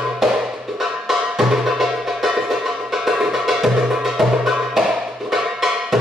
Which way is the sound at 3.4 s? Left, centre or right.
Centre.